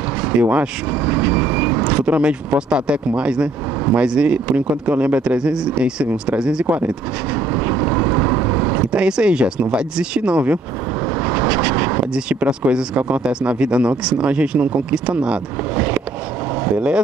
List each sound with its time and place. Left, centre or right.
0.2 s vehicle: right
1.9 s speech: centre
6.6 s speech: right
7.3 s vehicle: right
8.9 s speech: centre
11.1 s vehicle: right
11.4 s vehicle: right
12.1 s speech: centre
15.7 s a sound: right